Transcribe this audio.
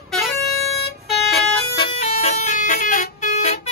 (no speech)